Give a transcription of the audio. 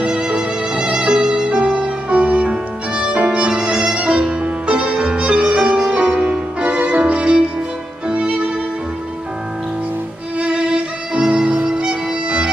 (no speech)